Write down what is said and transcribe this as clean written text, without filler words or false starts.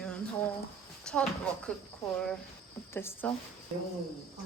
윤호 첫 워크콜 어땠어?